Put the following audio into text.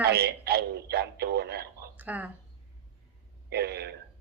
ไอ้สามตัวนะ ค่ะ เออ